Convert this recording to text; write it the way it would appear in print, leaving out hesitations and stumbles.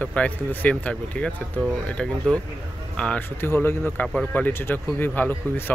Price কিন্তু same থাকবে, ঠিক আছে। তো এটা কিন্তু সুতি হলেও কিন্তু কাপড় কোয়ালিটিটা খুবই ভালো, খুবই সফট।